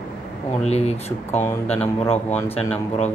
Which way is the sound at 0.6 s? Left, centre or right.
Left.